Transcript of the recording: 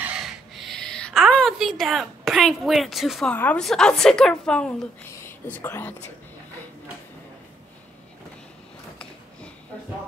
I don't think that prank went too far. I took her phone. It's cracked.